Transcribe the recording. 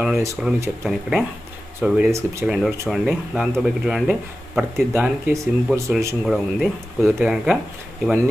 Download చేసుకోవాలో మీకు చెప్తాను ఇక్కడే. So video skip చేయకుండా ఎండ్ వరకు చూడండి. దాంతో ఇక్కడ చూడండి, ప్రతి దానికి సింపుల్ సొల్యూషన్ కూడా ఉంది. కుదిరితే కనుక ఇవన్నీ.